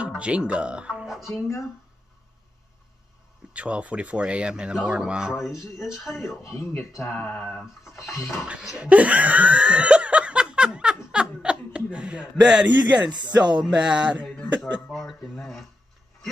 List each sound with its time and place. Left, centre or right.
0.2 s speech: centre
3.5 s speech: centre
5.5 s speech: left
7.2 s a sound: centre
7.6 s a sound: centre
8.1 s speech: left
8.5 s laughter: centre
13.4 s speech: centre
14.9 s speech: centre